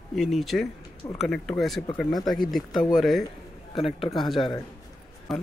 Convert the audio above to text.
ये नीचे, और कनेक्टर को ऐसे पकड़ना है ताकि दिखता हुआ रहे कनेक्टर कहाँ जा रहा है।